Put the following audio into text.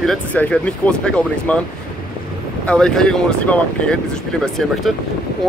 Wie letztes Jahr, ich werde nicht große Pack-Openings machen, aber weil ich Karrieremodus lieber mag und kein Geld in dieses Spiel investieren möchte.